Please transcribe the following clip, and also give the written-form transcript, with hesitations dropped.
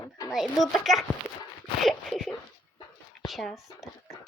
Найду така. Час так.